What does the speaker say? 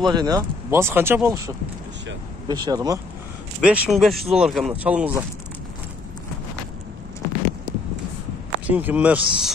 Вложение, а? Баасы канча болушу? 5,5, а? 5500 доллар экен, мына чалыңыздар. Кийинки Мерс.